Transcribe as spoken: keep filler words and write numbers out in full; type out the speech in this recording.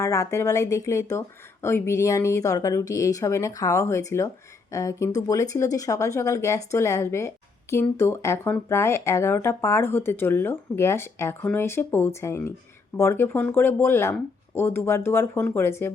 আর রাতের বেলায় দেখলেই তো ওই বিরিয়ানি, তরকারি, রুটি এইসব এনে খাওয়া হয়েছিল। কিন্তু বলেছিল যে সকাল সকাল গ্যাস চলে আসবে, কিন্তু এখন প্রায় এগারোটা পার হতে চললো, গ্যাস এখনও এসে পৌঁছায়নি। বরকে ফোন করে বললাম, ও দুবার দুবার ফোন করেছে।